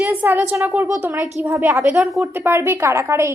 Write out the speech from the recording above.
Details আলোচনা করব, তোমরা কিভাবে আবেদন করতে পারবে, কারা কারা।